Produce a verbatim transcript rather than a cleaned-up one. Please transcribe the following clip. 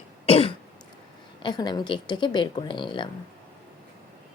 এখন আমি কেকটাকে বের করে নিলাম।